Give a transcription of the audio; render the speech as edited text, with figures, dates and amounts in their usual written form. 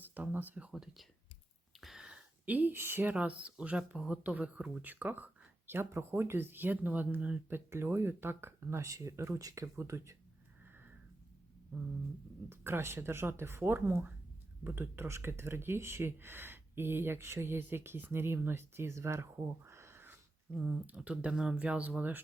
Красота у нас виходить. І ще раз, уже по готових ручках, я проходжу з'єднувальною петлею, так наші ручки будуть краще держати форму, будуть трошки твердіші. І якщо є якісь нерівності зверху, тут, де ми обв'язували.